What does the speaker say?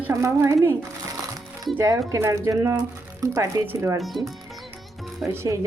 সম্ভব হয়নি, যাই হোক কেনার জন্য পাঠিয়েছিল আর কি, ওই সেই।